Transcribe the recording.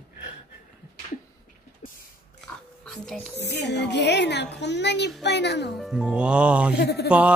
すげえな、こんなにいっぱいなの。うわー、いっぱ。